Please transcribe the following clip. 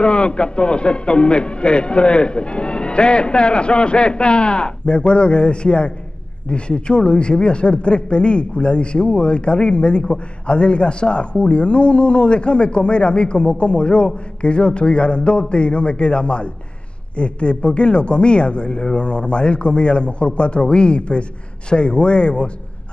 Bronca todos estos mequetrefes. Sexta, razón, sexta. Me acuerdo que decía, dice, Cholo, dice, voy a hacer 3 películas. Dice, Hugo del Carril me dijo, adelgazá, Julio. No, no, no, déjame comer a mí como como yo, que yo estoy grandote y no me queda mal. Porque él no comía lo normal, él comía a lo mejor 4 bifes, 6 huevos.